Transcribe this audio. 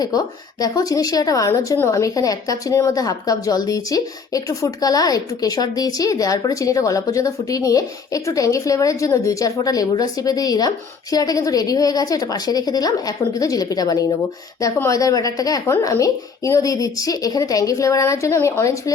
থেকো। দেখো, চিনি শিরাটা বানানোর জন্য আমি এখানে 1 কাপ চিনির মধ্যে হাফ কাপ জল দিয়েছি, একটু ফুড কালার, একটু কেশর দিয়েছি। দেওয়ার পরে চিনিটা গলা পর্যন্ত ফুটিয়ে নিয়ে একটু ট্যাঙ্গি ফ্লেভারের জন্য 2-4 ফোঁটা লেবুর রস চিপে দিয়ে দিলাম। শিরাটা কিন্তু রেডি হয়ে গেছে, এটা পাশে রেখে দিলাম। এখন কিন্তু জিলেপিটা বানিয়ে নেবো। দেখো, ময়দার ব্যাটারটাকে এখন আমি ইনো দিয়ে দিচ্ছি। এখানে ট্যাঙ্গি ফ্লেভার আনার জন্য আমি অরেঞ্জ।